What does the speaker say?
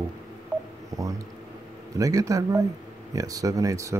1. Did I get that right? Yeah, 787.